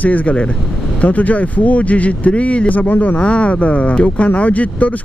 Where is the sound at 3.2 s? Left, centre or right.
Left.